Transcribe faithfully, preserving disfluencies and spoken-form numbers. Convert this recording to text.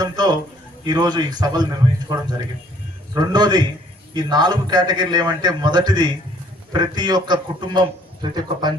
తో ఈరోజు ఈ సభలు నిర్వహించుకోవడం జరిగింది. రెండోది, ఈ నాలుగు కేటగిరీలు ఏమంటే, మొదటిది ప్రతి ఒక్క కుటుంబం, ప్రతి ఒక్క పంచ.